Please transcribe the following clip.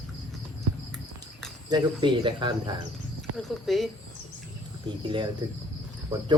ได้ทุกปีได้ข้ามทาง ได้ทุกปี ปีที่แล้วถึงฝนต